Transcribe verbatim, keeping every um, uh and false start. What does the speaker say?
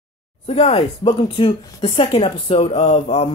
So guys, welcome to the second episode of um,